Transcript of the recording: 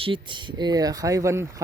Hayvan.